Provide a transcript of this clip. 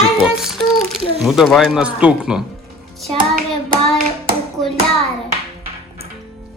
Попс. Наступну. Ну давай наступну. Чари, бари, окуляри.